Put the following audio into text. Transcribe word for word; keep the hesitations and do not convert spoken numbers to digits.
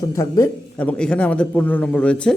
থাকবে এবং এখানে আমাদের পনেরো নম্বর রয়েছে।